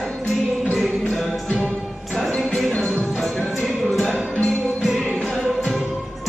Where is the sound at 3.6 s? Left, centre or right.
Centre.